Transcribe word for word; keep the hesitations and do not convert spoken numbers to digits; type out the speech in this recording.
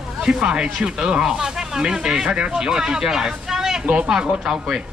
七百岁手刀吼，毋免地，较定钱拢会直接来，五百箍走过。